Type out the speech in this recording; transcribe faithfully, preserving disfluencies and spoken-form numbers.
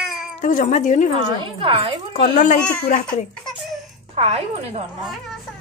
ତାକୁ ଜମା ଦିଅନି ଭାଉଜ। ନାଇଁ, ଖାଇବୁନି। କଲର ଲାଗିଛି ପୁରା ହାତରେ। ଖାଇବୁନି ଧନ।